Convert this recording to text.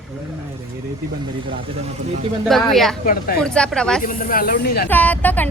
रेती बंदर इथं राहते टाइम. बघूया पुढचा प्रवास. आता.